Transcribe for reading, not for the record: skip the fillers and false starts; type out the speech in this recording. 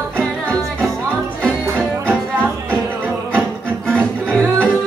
Can I go on, dear, without you? You.